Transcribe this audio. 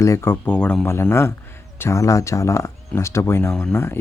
లేకపోవడం వలన చాలా చాలా నష్టపోయినామన్న.